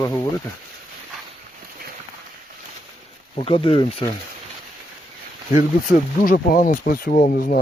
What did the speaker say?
Говорити. Поки дивимося. Гербіцид дуже погано спрацював, не знаю.